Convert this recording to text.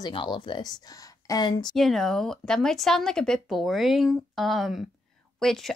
All of this. And, you know, that might sound like a bit boring, which